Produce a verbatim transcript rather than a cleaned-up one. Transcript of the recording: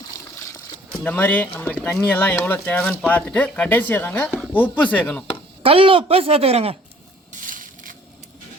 இந்த மாதிரி நம்மளுக்கு தண்ணியெல்லாம் எவ்வளோ தேவைன்னு பார்த்துட்டு கடைசியாக தாங்க உப்பு சேர்க்கணும். கல் உப்பு சேர்த்துக்கிறேங்க.